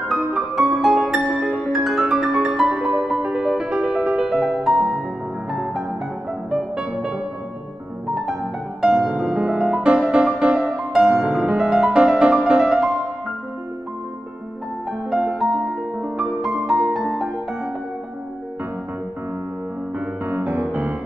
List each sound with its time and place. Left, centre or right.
0.3 s music: centre
8.8 s music: centre
14.9 s music: centre
20.2 s music: right